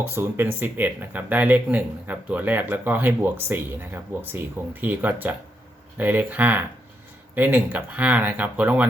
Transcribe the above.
0 เป็น 11 นะครับ ได้เลข1นะครับ ตัวแรกแล้วก็ให้บวก4นะครับ บวก 4 คงที่ก็จะ ได้เลข 5 ได้ 1 กับ 5 นะครับ ผลรางวัล